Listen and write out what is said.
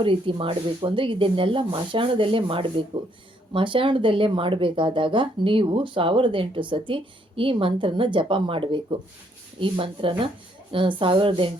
ರೀತಿ ಮಾಡಬೇಕು ಅಂದರೆ ಇದನ್ನೆಲ್ಲ ಮಶಾಣದಲ್ಲೇ ಮಾಡಬೇಕು. ಮಶಾಣದಲ್ಲೇ ಮಾಡಬೇಕಾದಾಗ ನೀವು 1008 ಸತಿ ಈ ಮಂತ್ರನ ಜಪ ಮಾಡಬೇಕು. ಈ ಮಂತ್ರನ 1008.